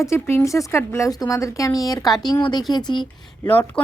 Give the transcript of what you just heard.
হচ্ছে প্রিন্সেস কাট ব্লাউজ, তোমাদেরকে আমি এর কাটিংও দেখিয়েছি, লটকন।